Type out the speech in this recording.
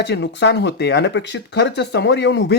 नुकसान होते, अनपेक्षित खर्च समोर येऊन उभे.